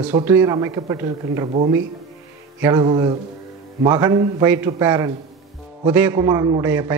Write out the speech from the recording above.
சொட்டு நீர் அமைக்கப்பட்டிருக்கின்ற பூமி எனது மகன் வயிற்று பேரன் உதயகுமரனுடைய